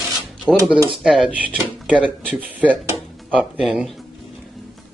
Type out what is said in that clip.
A little bit of this edge to get it to fit up in.